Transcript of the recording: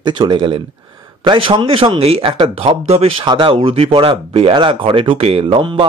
চলে গেলেন। প্রায় সঙ্গে সঙ্গেই একটা ধবধবে সাদা উর্দি পরা বেয়ারা ঘরে ঢুকে লম্বা।